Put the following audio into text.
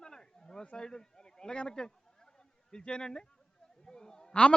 Side ఇలాగ వెనక్కి పిలిచేయనండి.